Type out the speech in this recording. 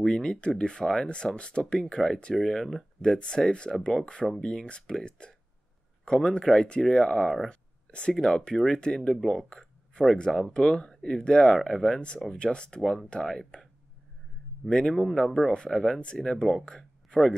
We need to define some stopping criterion that saves a block from being split. Common criteria are signal purity in the block, for example, if there are events of just one type. Minimum number of events in a block, for